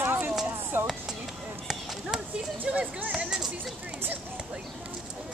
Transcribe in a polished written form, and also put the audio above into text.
Seasons, it's so cheap. No, season 2 is good, and then season 3 is like.